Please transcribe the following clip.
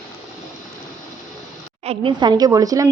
একদিন সানিকে বলেছিলাম।